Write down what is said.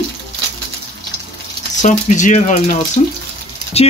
Saf bir ciğer haline alsın.